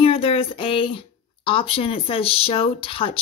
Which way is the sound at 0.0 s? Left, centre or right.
Left.